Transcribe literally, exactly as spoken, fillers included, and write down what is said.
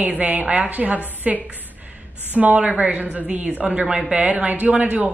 Amazing. I actually have six smaller versions of these under my bed, and I do want to do a